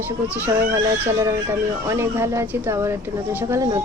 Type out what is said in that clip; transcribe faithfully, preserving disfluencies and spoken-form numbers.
আশা করছি সবাই ভালো আছে। আল্লাহর রহমতে আমি অনেক ভালো আছি। তো আবার একটা নতুন সকালে।